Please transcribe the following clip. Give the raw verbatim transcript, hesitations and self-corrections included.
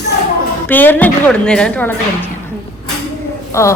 പേരിനൊക്കെ കൊടുന്നേരാ, എന്നിട്ട് ഉള്ളത് കഴിക്കാം. ഓ.